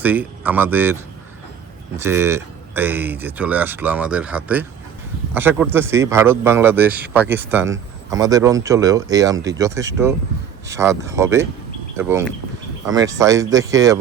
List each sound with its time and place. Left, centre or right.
0.0 s speech: centre
2.0 s speech: centre